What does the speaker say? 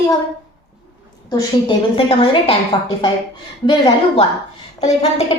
হবে। তো সেই টেবিল থেকে আমরা জানি ট্যান 45 এর ভ্যালু 1। তাহলে এখান থেকে।